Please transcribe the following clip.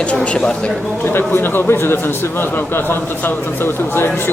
Mi się Bartek. Czyli tak powinno chyba być, że defensywa z bramkarzem, to ten cały tył zajebiście.